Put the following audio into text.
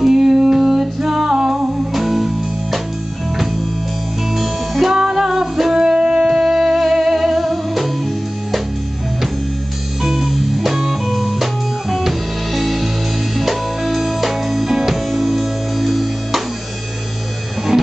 You don't. You've gone off the rails.